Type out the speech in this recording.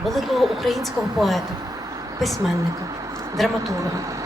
Великого українського поета, письменника, драматурга.